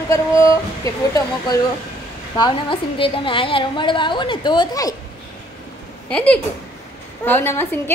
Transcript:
કરવો કે ફોટો મોકલવો? ભાવના માસીને કે તમે અહીંયા રમાડવા આવો ને તો થાય. હે દીકુ, ભાવના માસીને કે.